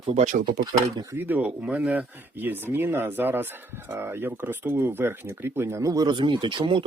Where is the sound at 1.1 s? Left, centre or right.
Right.